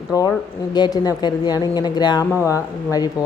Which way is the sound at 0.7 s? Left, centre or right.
Centre.